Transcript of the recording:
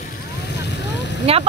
Ngập.